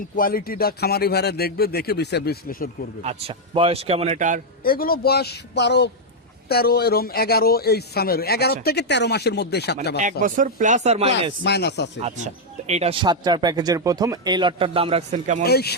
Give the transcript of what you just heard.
কোয়ালিটিটা খামারি ভাইরা দেখবে, দেখে বিচার বিশ্লেষণ করবে। আচ্ছা, বয়স কেমন এটার? এগুলো বয়স 12, 13 এরম 11 এই সামের 11 থেকে 13 মাসের মধ্যে 7টা বাচ্চা। 1 বছর প্লাস আর মাইনাস? মাইনাস আছে। আচ্ছা, তো এটা 7টার প্যাকেজের প্রথম, এই লটটার দাম রাখছেন কেমন? এই।